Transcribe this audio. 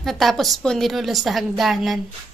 Natapos po ni Lolo sa hagdanan.